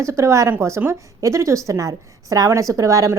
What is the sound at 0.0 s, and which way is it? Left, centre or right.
A woman's voice, right.